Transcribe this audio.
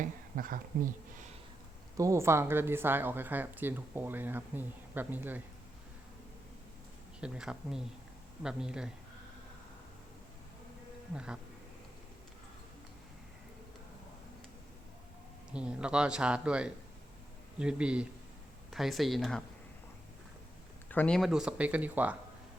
นะครับ นี่ ตัวหูฟังก็จะดีไซน์ออกคล้ายๆกับ GM2 Pro เลยนะครับ นี่แบบนี้เลย เห็นไหมครับ นี่แบบนี้เลยนะครับ นี่แล้วก็ชาร์จด้วย USB Type C นะครับ คราวนี้มาดูสเปคกันดีกว่า